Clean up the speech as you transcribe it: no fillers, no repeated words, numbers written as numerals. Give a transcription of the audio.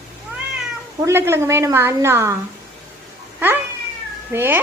உருளைக்கிழங்கு வேணுமா அண்ணா? ஆ.